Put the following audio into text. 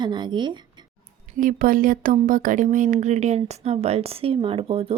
ಚೆನ್ನಾಗಿ. ಈ ಪಲ್ಯ ತುಂಬ ಕಡಿಮೆ ಇಂಗ್ರೀಡಿಯೆಂಟ್ಸ್ನ ಬಳಸಿ ಮಾಡ್ಬೋದು.